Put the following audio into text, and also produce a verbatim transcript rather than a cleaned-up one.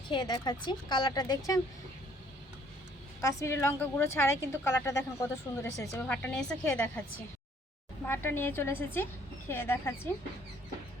খেয়ে দেখাচ্ছি। কালারটা দেখছেন, কাশ্মীরি লঙ্কা গুঁড়ো ছাড়াই কিন্তু কালারটা দেখেন কত সুন্দর এসেছে। ভাতটা নিয়ে এসে খেয়ে দেখাচ্ছি। ভাতটা নিয়ে চলে এসেছি, খেয়ে দেখাচ্ছি।